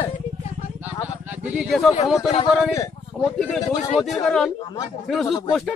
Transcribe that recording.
দিদি, যেসব সমতলীকরণ, জমি সমতলীকরণ, সেগুলো শুধু পোস্টার।